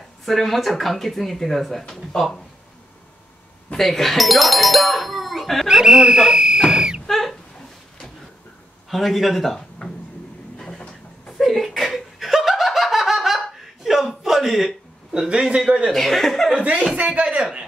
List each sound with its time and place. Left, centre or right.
0.2 s speech: centre
3.7 s speech: centre
5.7 s speech: centre
7.1 s a sound: centre
8.9 s speech: centre
10.8 s a sound: centre
11.4 s laughter: centre
13.8 s a sound: centre
15.5 s a man's voice: right
15.9 s speech: centre
16.5 s a man's voice: right